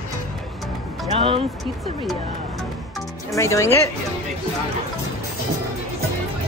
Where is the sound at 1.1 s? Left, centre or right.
Centre.